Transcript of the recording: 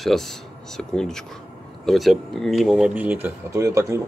Сейчас, секундочку. Давайте я мимо мобильника, а то я так не...